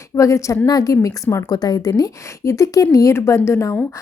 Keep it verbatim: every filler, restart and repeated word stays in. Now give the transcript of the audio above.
ಇವಾಗ ಚೆನ್ನಾಗಿ ಮಿಕ್ಸ್ ಮಾಡ್ಕೋತಾ ಇದ್ದೀನಿ. ಇದಕ್ಕೆ ನೀರು ಬಂದು ನಾವು.